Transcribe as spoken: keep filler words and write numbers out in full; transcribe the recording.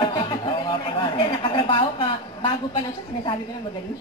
Oo nga pala. Kasi nakatrabaho ka, bago pa lang siya, sinasabi ko na magaling.